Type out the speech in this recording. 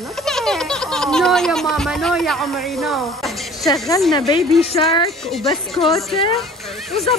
No يا ماما، no يا عمري، no. شغلنا Baby Shark وبسكوتة.